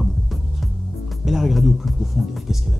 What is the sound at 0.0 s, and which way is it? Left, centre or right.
Music, centre.